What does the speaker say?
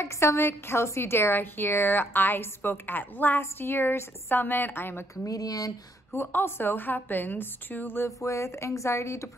Summit, Kelsey Darragh here. I spoke at last year's summit. I am a comedian who also happens to live with anxiety, depression.